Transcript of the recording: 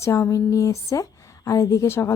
Chowmein নিয়ে এসছে। আর এদিকে সকাল।